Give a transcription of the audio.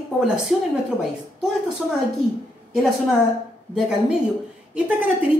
Población en nuestro país. Toda esta zona de aquí es la zona de acá al medio. Esta característica.